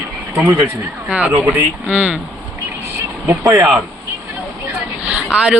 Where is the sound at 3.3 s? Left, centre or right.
Right.